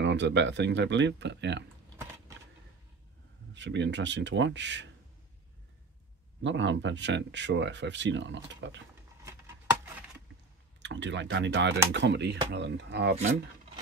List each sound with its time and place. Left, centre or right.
0.0 s speech: right
3.5 s speech: right
6.4 s speech: right
9.2 s a sound: centre
10.8 s speech: right